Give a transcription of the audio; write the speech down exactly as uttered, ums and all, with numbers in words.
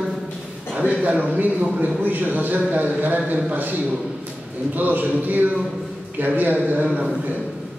Habita los mismos prejuicios acerca del carácter pasivo, en todo sentido, que habría de tener una mujer.